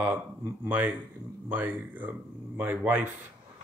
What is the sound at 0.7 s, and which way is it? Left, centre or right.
A man's voice, centre.